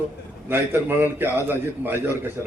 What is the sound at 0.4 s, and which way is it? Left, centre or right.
A man's voice, right.